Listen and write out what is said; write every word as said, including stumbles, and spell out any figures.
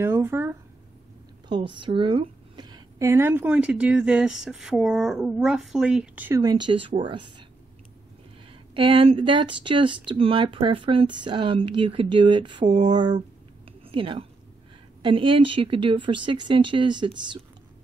Over, pull through, and I'm going to do this for roughly two inches worth. And that's just my preference. Um, you could do it for, you know, an inch. You could do it for six inches. It's